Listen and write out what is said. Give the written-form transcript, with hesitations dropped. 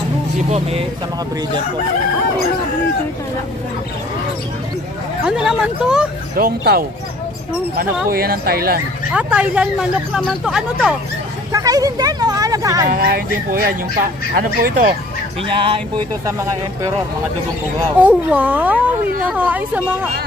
Hindi po, may sa mga breeder po. Ah, may mga breeder talaga. Ano naman to? Dong Tao. Manok po yan ng Thailand. Ah, Thailand manok naman to. Ano to? Kakainin din o alagaan? Kinakain din po yan. Yung pa, ano po ito? Kinakain po ito sa mga emperor, mga dugong bugaw. Oh, wow! Hinahain sa mga.